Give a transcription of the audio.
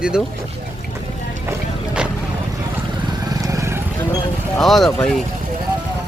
દીધું. આવો તો ભાઈ.